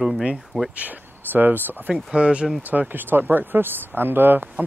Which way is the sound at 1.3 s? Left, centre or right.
Right.